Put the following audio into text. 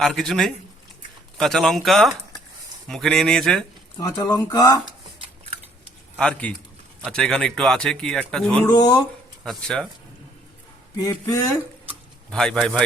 আর কিছু নেই? কাঁচা লঙ্কা মুখে নিয়ে নিয়েছে। কাঁচা লঙ্কা। আর কি? আচ্ছা, এখানে একটু আছে কি একটা ঝোল। কুমড়ো। আচ্ছা। পেঁপে। ভাই ভাই ভাই।